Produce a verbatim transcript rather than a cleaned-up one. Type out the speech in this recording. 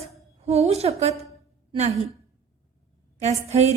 होऊ शकत नाही. त्या स्थैर्य.